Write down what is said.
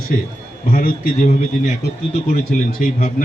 ভারতকে যেভাবে তিনি একত্রিত করেছিলেন সেই ভাবনা।